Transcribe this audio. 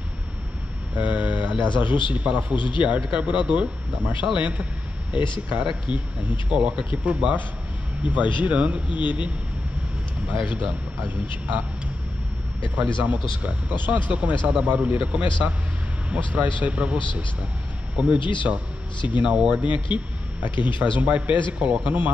Aliás, ajuste de parafuso de ar de carburador da marcha lenta. É esse cara aqui. A gente coloca aqui por baixo e vai girando e ele vai ajudando a gente a equalizar a motocicleta. Então, só antes de eu começar da barulheira começar, mostrar isso aí pra vocês, tá? Como eu disse, ó, seguindo a ordem aqui, aqui a gente faz um bypass e coloca no